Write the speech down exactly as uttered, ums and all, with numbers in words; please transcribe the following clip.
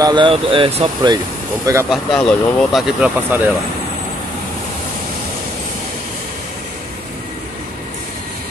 É só prédio. Vamos pegar a parte das lojas. Vamos voltar aqui pela passarela.